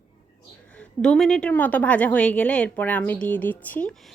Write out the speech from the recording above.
2 মিনিটের মতো ভাজা হয়ে গেলে এরপরে আমি দিয়ে দিচ্ছি।